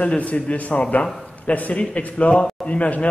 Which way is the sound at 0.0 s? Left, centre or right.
Left.